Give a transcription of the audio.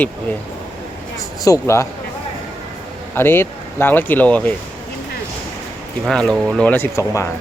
10พี่ สุกเหรอ อันนี้รางละกิโลอะพี่25 โล โลละ12 บาท